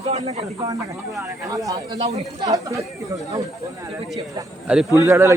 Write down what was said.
अरे फुलझाडाला.